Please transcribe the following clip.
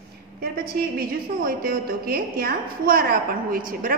ત્યાર પછી બીજું શું હોય તો કે ત્યાં ફુવારા પણ હોય છે, બરાબર.